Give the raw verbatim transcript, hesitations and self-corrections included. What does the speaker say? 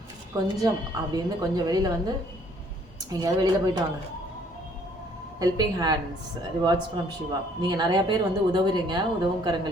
கொஞ்சம் அப்படின்னு கொஞ்சம் வெளியில் வந்து எங்கேயாவது வெளியில் போயிட்டு வாங்க. Helping hands rewards from Shiva. நீங்கள் நிறையா பேர் வந்து உதவுறீங்க, உதவும் கரங்கள்.